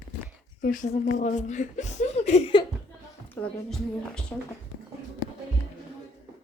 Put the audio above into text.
Конечно, заморожено. Ладно, я ж не Шевченко.